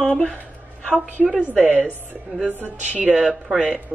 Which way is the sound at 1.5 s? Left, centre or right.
Right.